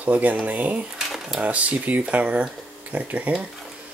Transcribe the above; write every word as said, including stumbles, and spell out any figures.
Plug in the uh, C P U power connector here.